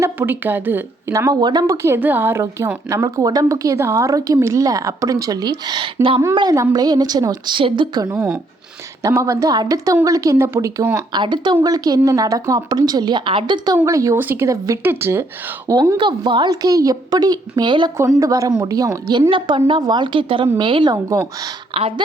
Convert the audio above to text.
பிடிக்காது, நம்ம உடம்புக்கு எது ஆரோக்கியம், நம்மளுக்கு உடம்புக்கு எது ஆரோக்கியம் இல்லை அப்படின்னு சொல்லி நம்மளே என்ன செய்யணும், செதுக்கணும். நம்ம வந்து அடுத்தவங்களுக்கு என்ன பிடிக்கும், அடுத்தவங்களுக்கு என்ன நடக்கும் அப்படின்னு சொல்லி அடுத்தவங்களை யோசிக்கிறதை விட்டுட்டு உங்கள் வாழ்க்கையை எப்படி மேலே கொண்டு வர முடியும், என்ன பண்ணால் வாழ்க்கை தரம் மேலோங்கும், அதை.